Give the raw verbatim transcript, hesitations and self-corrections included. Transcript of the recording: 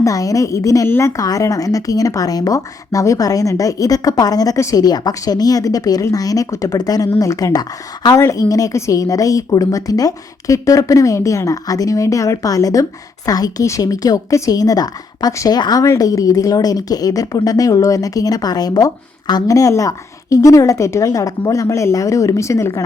നയനെ ഇതിനെല്ലാം കാരണം എന്നൊക്കെ ഇങ്ങനെ പറയുമ്പോൾ നവ്യ പറയുന്നുണ്ട്, ഇതൊക്കെ പറഞ്ഞതൊക്കെ ശരിയാ, പക്ഷെ നീ അതിന്റെ പേരിൽ നയനെ കുറ്റപ്പെടുത്താനൊന്നും നിൽക്കണ്ട. അവൾ ഇങ്ങനെയൊക്കെ ചെയ്യുന്നത് ഈ കുടുംബത്തിന്റെ കെട്ടുറപ്പിന് വേണ്ടിയാണ്. അതിനുവേണ്ടി അവൾ പലതും സഹിക്കുകയും ക്ഷമിക്കുകയും ഒക്കെ ചെയ്യുന്നതാ. പക്ഷേ അവളുടെ ഈ രീതികളോട് എനിക്ക് എതിർപ്പുണ്ടെന്നേ ഉള്ളൂ എന്നൊക്കെ ഇങ്ങനെ പറയുമ്പോൾ, അങ്ങനെയല്ല, ഇങ്ങനെയുള്ള തെറ്റുകൾ നടക്കുമ്പോൾ നമ്മൾ എല്ലാവരും ഒരുമിച്ച് നിൽക്കണം.